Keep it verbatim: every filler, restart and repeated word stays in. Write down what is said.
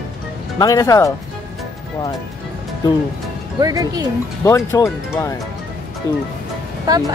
Mang Inasal. One, two, Burger King. Bonchon. One, two, Pop.